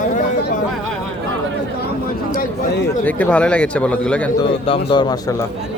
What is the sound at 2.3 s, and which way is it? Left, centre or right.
Speech, left.